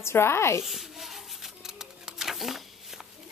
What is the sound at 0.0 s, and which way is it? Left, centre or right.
Speech, left.